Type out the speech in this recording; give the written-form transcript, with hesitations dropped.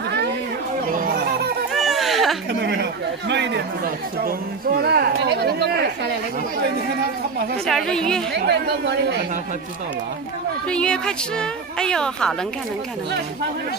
看到没有？慢一点，知道吃东西。你看他马上快点，润月，他知道了。润月，快吃！哎呦，好，能干，能干，能干。